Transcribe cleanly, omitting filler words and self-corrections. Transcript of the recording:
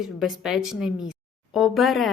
В безпечне місце. Обережно.